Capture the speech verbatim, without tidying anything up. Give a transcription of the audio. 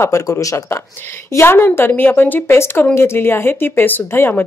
वापर करू शकता. यानंतर मी आपण जी पेस्ट करून घेतलेली आहे ती पेस्ट सुद्धा यामध्ये.